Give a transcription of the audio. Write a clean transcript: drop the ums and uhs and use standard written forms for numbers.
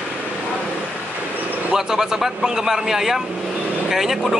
Buat sobat-sobat penggemar mie ayam, kayaknya kudu